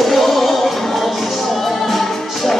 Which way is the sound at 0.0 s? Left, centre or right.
Centre.